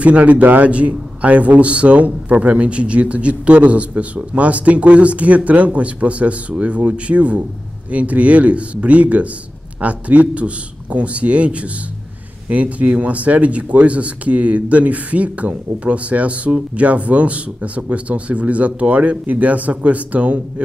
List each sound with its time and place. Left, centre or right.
0.0 s speech: right